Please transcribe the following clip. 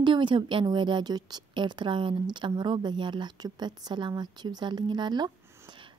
እንዲሁም ኢትዮጵያን ወዳጆች ኤርትራውያንን ጨምሮ በያላችሁበት ሰላማችሁ ይብዛልኝ እላለሁ።